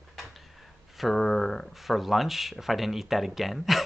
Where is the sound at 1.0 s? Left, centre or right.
Centre.